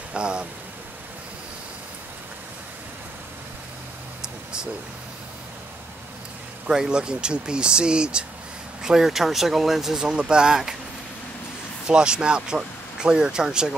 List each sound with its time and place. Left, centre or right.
0.1 s speech: centre
4.2 s a sound: centre
6.7 s speech: centre
11.9 s speech: centre